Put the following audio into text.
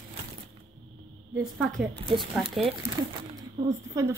This packet. This packet.